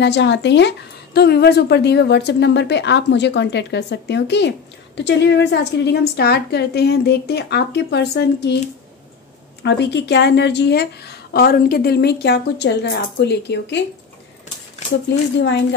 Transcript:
चाहते हैं तो व्यूअर्स ऊपर दिए हुए व्हाट्सएप नंबर पे आप मुझे कांटेक्ट कर सकते हैं। ओके, तो चलिए व्यूअर्स आज की रीडिंग हम स्टार्ट करते हैं। देखते हैं आपके पर्सन की अभी की क्या एनर्जी है और उनके दिल में क्या कुछ चल रहा है आपको लेके। Okay, so please divine.